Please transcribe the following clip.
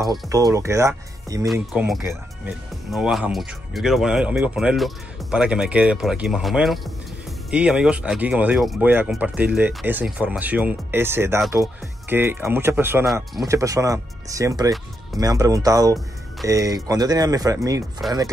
Todo lo que da y miren cómo queda. Miren, no baja mucho. Yo quiero poner, amigos, ponerlo para que me quede por aquí más o menos. Y amigos, aquí como les digo, voy a compartirle esa información, ese dato que a muchas personas siempre me han preguntado. Cuando yo tenía mi